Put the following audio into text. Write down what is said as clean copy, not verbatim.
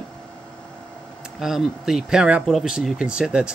The power output, obviously you can set that to